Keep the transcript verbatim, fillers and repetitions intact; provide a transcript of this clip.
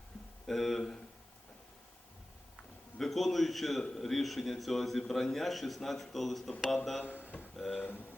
Е, Виконуючи рішення цього зібрання, шістнадцятого листопада е,